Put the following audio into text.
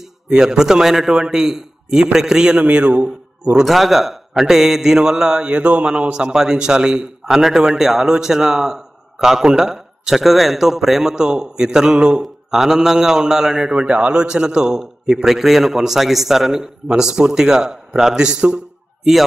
ఈ అద్భుతమైనటువంటి ఈ ప్రక్రియను మీరు వృధాగా, అంటే దీనివల్ల ఏదో మనం సంపాదించాలి అన్నటువంటి ఆలోచన కాకుండా చక్కగా ఎంతో ప్రేమతో ఇతరులు ఆనందంగా ఉండాలనేటువంటి ఆలోచనతో ఈ ప్రక్రియను కొనసాగిస్తారని మనస్ఫూర్తిగా ప్రార్థిస్తూ ఈ.